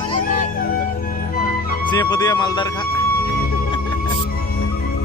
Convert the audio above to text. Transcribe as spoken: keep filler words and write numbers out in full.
Siapa dia maldar kha.